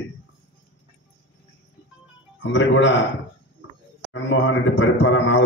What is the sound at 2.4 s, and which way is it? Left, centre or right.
Speech, left.